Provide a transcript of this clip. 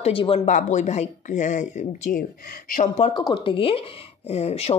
জীবন বা বৈবাহিক যে সম্পর্ক করতে গিয়ে।